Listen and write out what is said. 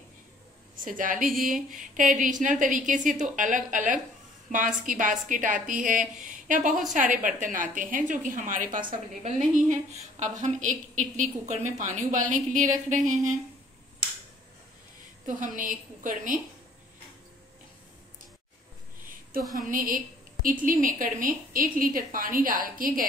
सजा लीजिए। ट्रेडिशनल तरीके से तो अलग अलग बांस की बास्केट आती है या बहुत सारे बर्तन आते हैं जो कि हमारे पास अवेलेबल नहीं है। अब हम एक इडली कुकर में पानी उबालने के लिए रख रहे हैं। तो हमने एक इडली मेकर में 1 लीटर पानी डाल के।